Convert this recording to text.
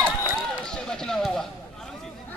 उससे बचना होगा।